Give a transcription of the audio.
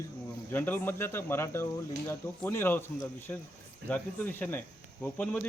जनरलमधल्या तर मराठा हो, लिंगायत हो, कोणी राहो, समजा विषय जातीचा विषय नाही, ओपनमध्ये.